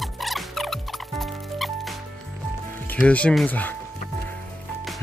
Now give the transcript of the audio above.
개심사.